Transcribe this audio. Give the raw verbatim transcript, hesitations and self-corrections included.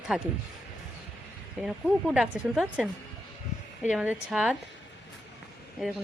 থাকেই। এই জন্য কু কু ডাকছে, শুনতে পাচ্ছেন? এই যে আমাদের ছাদ, এই দেখুন।